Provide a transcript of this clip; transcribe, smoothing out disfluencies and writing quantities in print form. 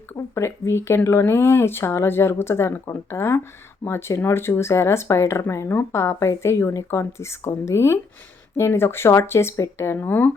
వీకెండ్లోనే చాలా జరుగుతుంది అనుకుంటా. మా చిన్నోడు చూసారా స్పైడర్ మ్యాన్, పాప అయితే యూనికార్న్ తీసుకుంది. నేను ఇది ఒక షార్ట్ చేసి పెట్టాను.